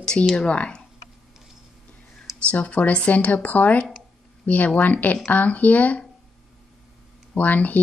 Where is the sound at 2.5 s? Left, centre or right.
Left.